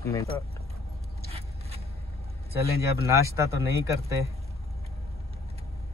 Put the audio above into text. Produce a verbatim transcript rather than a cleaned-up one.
चलें जी, अब नाश्ता तो नहीं करते।